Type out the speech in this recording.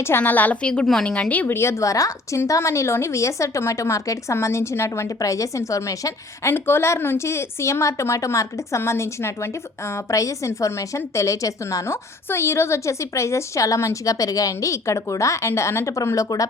Channel all of you good morning అండి. ఈ video ద్వారా చింతామణిలోని విఎస్ఆర్ టొమాటో మార్కెట్కి సంబంధించినటువంటి prices information and Kolar నుంచి సిఎంఆర్ టొమాటో మార్కెట్కి సంబంధించినటువంటి ప్రైజెస్ ఇన్ఫర్మేషన్ తెలియజేస్తున్నాను. సో ఈ రోజు వచ్చేసి ప్రైజెస్ చాలా మంచిగా పెరిగాయండి ఇక్కడ కూడా, అండ్ అనంతపురంలో కూడా.